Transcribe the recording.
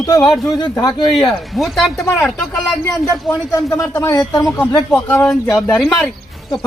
તો વાટ જોઈ જોઈને થાક્યો યાર. હું તમારે અડધો કલાકની અંદર પોણી તમે તમારા ખેતરમાં કમ્પ્લીટ પહોંચાડવાની જવાબદારી મારી. તો.